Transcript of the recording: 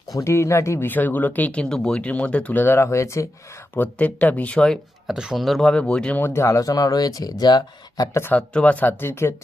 খুঁটিনাটি বিষয়গুলোকেই কিন্তু বইটির মধ্যে তুলে ধরা হয়েছে। প্রত্যেকটা বিষয় এত সুন্দরভাবে বইটির মধ্যে আলোচনা রয়েছে, যা একটা ছাত্র বা ছাত্রীর ক্ষেত্রে।